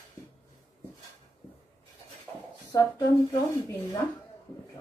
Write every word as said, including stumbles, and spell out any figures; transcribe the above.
স্বতন্ত্ৰ বিন্যাস সূত্ৰ।